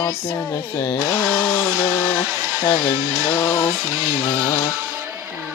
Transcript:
Then I say, oh no, having no female.